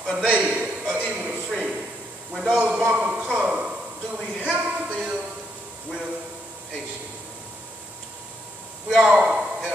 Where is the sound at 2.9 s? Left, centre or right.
Right.